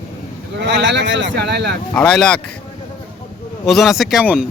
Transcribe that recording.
2.5 লাখ। ওজন আছে কেমন?